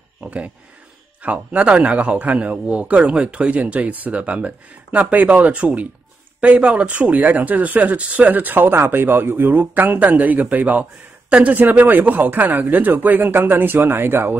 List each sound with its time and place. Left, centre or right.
0.2 s speech: right